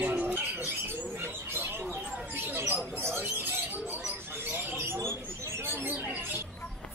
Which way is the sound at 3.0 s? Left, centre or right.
Right.